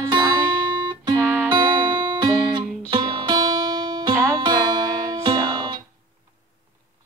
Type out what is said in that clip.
I haven't been sure ever so.